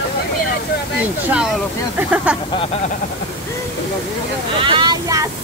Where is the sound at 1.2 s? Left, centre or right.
Centre.